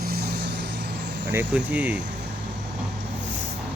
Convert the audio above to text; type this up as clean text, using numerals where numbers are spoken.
อันนี้พื้นที่